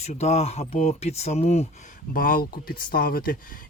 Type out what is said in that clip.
Сюди або під саму балку підставити.